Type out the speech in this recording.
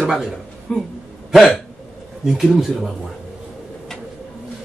Rabaxi ra. He, ɲinkini munse rabaxi wo ra?